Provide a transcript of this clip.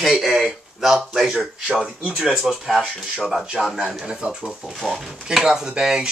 aka The Laser Show, the internet's most passionate show about John Madden, NFL 12 football. Kicking off with a bang.